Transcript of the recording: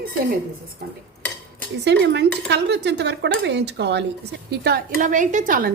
సేమియా తీసేసుకోండి. ఈ సేమియా మంచి కలర్ వచ్చేంత వరకు కూడా వేయించుకోవాలి. ఇక ఇలా వేయితే చాలండి.